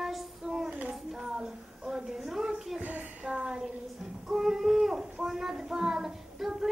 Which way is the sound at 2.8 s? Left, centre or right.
Right.